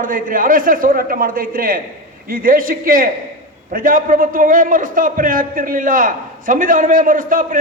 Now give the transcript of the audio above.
ಮಾಡದೇ ಇದ್ರೆ, RSS ಹೋರಾಟ ಮಾಡದೇ ಇದ್ರೆ ಈ ದೇಶಕ್ಕೆ ಪ್ರಜಾಪ್ರಭುತ್ವವೇ ಮರುಸ್ಥಾಪನೆ ಆಗ್ತಿರ್ಲಿಲ್ಲ, ಸಂವಿಧಾನವೇ ಮರುಸ್ಥಾಪನೆ.